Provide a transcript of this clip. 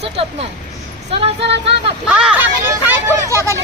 सुटत नाही. सरळ सरळ सांगा की. काय पुढच्या गल्लीत.